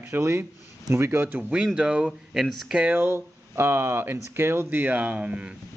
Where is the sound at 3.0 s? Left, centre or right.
Right.